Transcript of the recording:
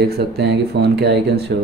देख सकते हैं कि फ़ोन के आइकन शो।